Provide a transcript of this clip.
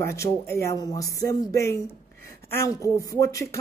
Pakyɛw, ɛyɛ anwanwasɛm bɛn a nkurɔfoɔ twe.